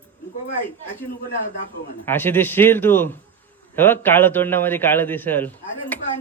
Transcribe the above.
नको बाई, अशी नको दाखव म्हणा. अशी दिसशील तू. हे बघ, काळं तोंडामध्ये काळं दिसल. अरे नको.